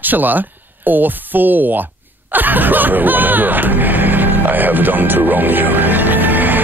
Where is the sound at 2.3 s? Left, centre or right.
Right.